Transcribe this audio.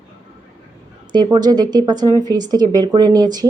তো এই পর্যায়ে দেখতেই পাচ্ছেন আমি ফ্রিজ থেকে বের করে নিয়েছি।